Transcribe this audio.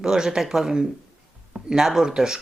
Było, że tak powiem, nabór do